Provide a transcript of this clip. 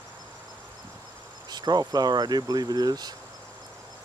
Strawflower, I do believe it is.